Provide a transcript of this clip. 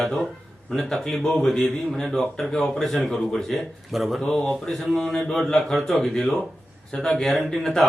હતો. મને તકલીફ બહુ બધી હતી. મને ડૉક્ટર કે ઓપરેશન કરવું પડશે. તો ઓપરેશનમાં મને 1.5 લાખ ખર્ચો કીધેલો, છતાં ગેરંટી નતા.